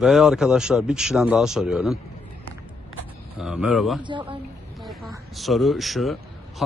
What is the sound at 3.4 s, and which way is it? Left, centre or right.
Speech, centre.